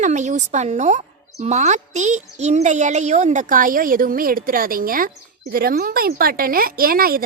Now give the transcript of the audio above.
நம்ம யூஸ் பண்ணணும். மாற்றி இந்த இலையோ இந்த காயோ எதுவுமே எடுத்துடாதீங்க. இது ரொம்ப இம்பார்ட்டன்ட். ஏன்னா.